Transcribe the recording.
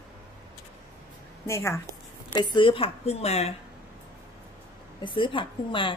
นี่ค่ะ ไปซื้อผักเพิ่งมา ไปซื้อผักเพิ่งมา